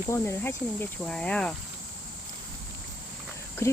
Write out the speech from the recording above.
번을 하시는 게 좋아요.